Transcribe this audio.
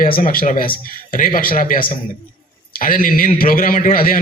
అక్షరాభ్యాసం, రేపు అక్షరాభ్యాసం ఉంది. అదే నేను ప్రోగ్రామ్ అంటే కూడా అదే.